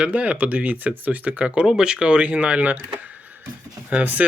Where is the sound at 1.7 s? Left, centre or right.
Centre; by 2.8 s right.